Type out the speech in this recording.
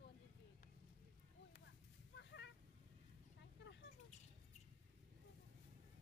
ជាងគេអូយវ៉ាខាងក្រៅ។